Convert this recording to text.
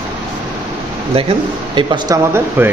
দেখেন এই পাশটা আমাদের হয়ে।